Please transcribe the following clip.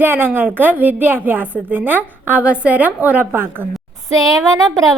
ജനങ്ങൾക്ക് വിദ്യാഭ്യാസത്തിന് അവസരം ഉറപ്പാക്കുന്നു. സേവന.